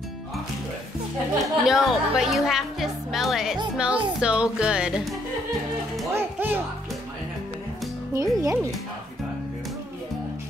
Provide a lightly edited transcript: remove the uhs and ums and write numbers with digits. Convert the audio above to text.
No, but you have to smell it. It smells so good. White chocolate might have to have some. You yummy. Coffee pot too. Yeah.